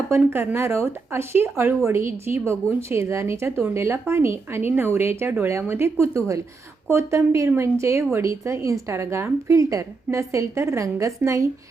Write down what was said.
आपण करणार आहोत अशी अळूवडी जी बघून शेजारणीच्या तोंडेला पाणी आणि नवऱ्याच्या डोळ्यामध्ये कुतूहल. कोथिंबीर म्हणजे वडीचं इंस्टाग्राम फिल्टर नसेल तर रंगच नाही.